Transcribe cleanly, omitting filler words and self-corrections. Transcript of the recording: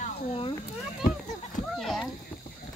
Yeah. Yeah.